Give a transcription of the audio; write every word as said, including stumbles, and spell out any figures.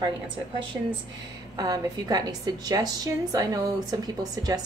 Try to answer the questions. Um, if you've got any suggestions, I know some people suggest.